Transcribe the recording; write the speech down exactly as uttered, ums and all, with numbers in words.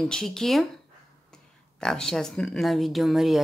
Так, сейчас наведем.